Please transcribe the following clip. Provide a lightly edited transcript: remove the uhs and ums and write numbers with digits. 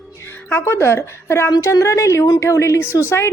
अगोदर रामचंद्रने लिहून ठेवलेली सुसाईड.